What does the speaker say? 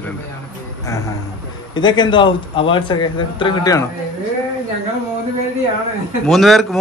ഇതൊക്കെ എന്തോ അവാർഡ്സ് ഒക്കെ ഇതൊക്കെ ഇത്രയും കിട്ടിയാണോ? ഞങ്ങൾ മൂന്ന് പേരുടെയാണ്. മൂന്ന് പേർക്ക്.